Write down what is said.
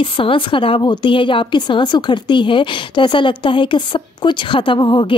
सांस ख़राब होती है या आपकी सांस उखड़ती है तो ऐसा लगता है कि सब कुछ ख़त्म हो गया।